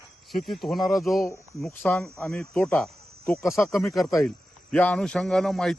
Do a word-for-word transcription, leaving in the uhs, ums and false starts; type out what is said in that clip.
शेतीत होणारा जो नुकसान आणि तोटा तो कसा कमी करता येईल या अनुषंगानं माहिती.